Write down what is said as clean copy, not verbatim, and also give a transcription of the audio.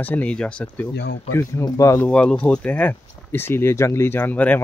से नहीं जा सकते हो, यहाँ ऊपर क्योंकि बालू वालू होते हैं, इसीलिए जंगली जानवर हैं।